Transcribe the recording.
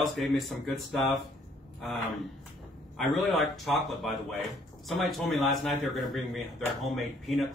Else gave me some good stuff. I really like chocolate, by the way. Somebody told me last night they were going to bring me their homemade peanut.